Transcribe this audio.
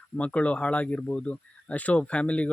ಮಕ್ಕಳು ಹಾಳಾಗಿರ್ಬೋದು, ಎಷ್ಟೋ ಫ್ಯಾಮಿಲಿಗಳು.